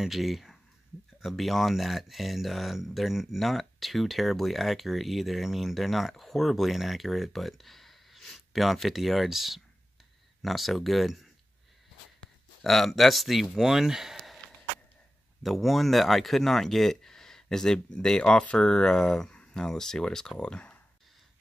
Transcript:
Energy beyond that, and they're not too terribly accurate either. I mean, they're not horribly inaccurate, but beyond 50 yards, not so good. That's the one. The one that I could not get is they offer, now let's see what it's called.